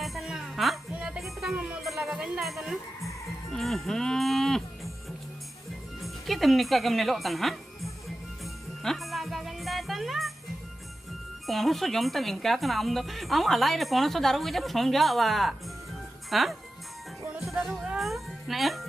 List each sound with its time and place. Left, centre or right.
0.0 s music: centre
1.8 s music: centre
2.0 s music: centre
2.4 s speech: centre
3.4 s livestock: centre
6.0 s speech: centre
8.8 s music: centre
11.4 s speech: centre
17.6 s music: centre